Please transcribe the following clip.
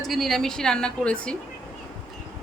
আজকে নিরামিষই রান্না করেছি।